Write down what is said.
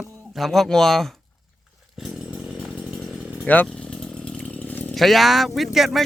ทำคอกงัว ครับ ชยาวิทเกตไหม